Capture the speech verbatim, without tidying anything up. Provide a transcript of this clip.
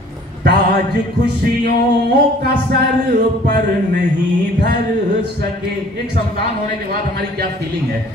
ताज खुशियों का सर पर नहीं धर सके। एक संतान होने के बाद हमारी क्या फीलिंग है।